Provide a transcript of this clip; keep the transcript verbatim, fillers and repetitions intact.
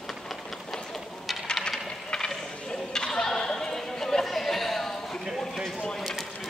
The more you try to